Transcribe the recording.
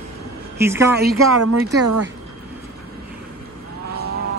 He got him right there.